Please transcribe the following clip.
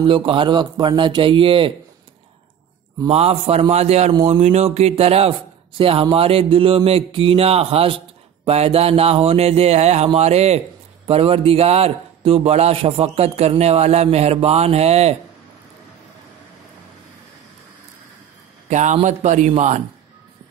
लोग को हर वक्त पढ़ना चाहिए। माफ़ फरमा दे और मोमिनों की तरफ से हमारे दिलों में कीना हस्त पैदा ना होने दे। है हमारे परवरदिगार, तू बड़ा शफ़क़त करने वाला मेहरबान है। क़यामत पर ईमान।